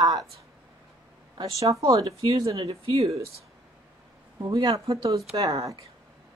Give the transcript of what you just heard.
A shuffle, a diffuse, and a diffuse. Well, we got to put those back.